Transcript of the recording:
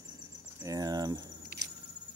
And